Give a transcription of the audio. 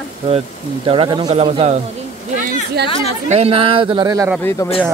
Pero te habrá que nunca la ha pasado. Bien, sí, al final sí me Es nada, te la arregla rapidito, mi vieja.